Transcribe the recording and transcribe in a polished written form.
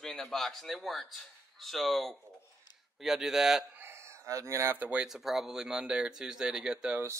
Be in that box, and they weren't. So we got to do that. I'm gonna have to wait till probably Monday or Tuesday to get those.